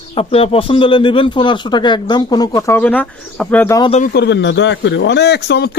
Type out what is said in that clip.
আপনারা পছন্দ হলে নেবেন, 1500 টাকা একদম, কোনো কথা হবে না। আপনারা দামাদামি করবেন না দয়া করে। অনেক চমৎকার।